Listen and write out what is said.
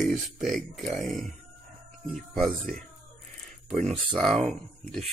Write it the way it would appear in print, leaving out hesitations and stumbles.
Pegar e fazer. Põe no sal, deixa.